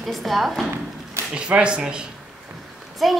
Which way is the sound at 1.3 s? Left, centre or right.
Centre.